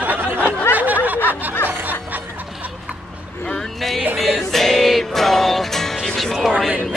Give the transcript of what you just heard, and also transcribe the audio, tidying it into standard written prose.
Her name is April. She was born in